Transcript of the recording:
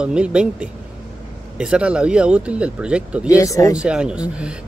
2020. Esa era la vida útil del proyecto, 10, 11 años.